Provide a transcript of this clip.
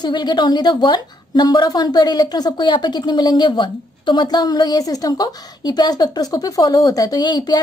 You will get only the one number of unpaired electrons. आपको यहाँ पे कितने मिलेंगे? वन। तो मतलब हम लोग ये सिस्टम को EPR spectroscopy follow होता है। तो ये ईपीआर।